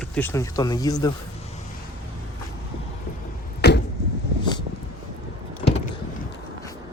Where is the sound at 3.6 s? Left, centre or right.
Left.